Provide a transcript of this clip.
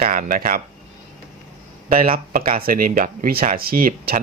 การนะครับ ได้รับประกาศนียบัตรวิชาชีพชั้น